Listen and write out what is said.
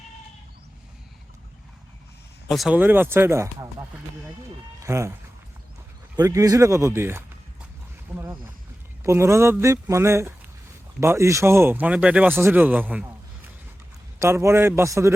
ছাগলেরই বাচ্চা এটা? হ্যাঁ, ওটা কিনেছিলে কত দিয়ে? 15,000 দিয়ে, মানে বা ই সহ, মানে পেটে বাচ্চা ছিল তখন। তারপরে বাচ্চা দুটো।